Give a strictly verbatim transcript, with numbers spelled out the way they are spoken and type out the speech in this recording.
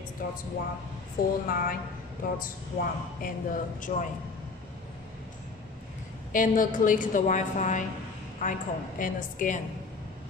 Dot one four nine dot one and join. And click the Wi-Fi icon and scan.